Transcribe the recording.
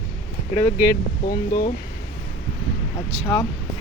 এটা তো গেট বন্ধ। আচ্ছা।